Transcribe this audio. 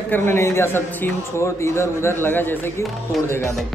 करने नहीं दिया, सब छीन छोड़ इधर उधर लगा जैसे कि तोड़ देगा।